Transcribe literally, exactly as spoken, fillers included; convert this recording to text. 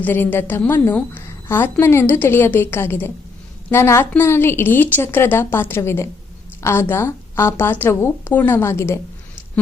ಆದ್ದರಿಂದ ತಮ್ಮನ್ನು ಆತ್ಮನೆಂದು ತಿಳಿಯಬೇಕಾಗಿದೆ. ನನ್ನ ಆತ್ಮನಲ್ಲಿ ಇಡೀ ಚಕ್ರದ ಪಾತ್ರವಿದೆ. ಆಗ ಆ ಪಾತ್ರವು ಪೂರ್ಣವಾಗಿದೆ.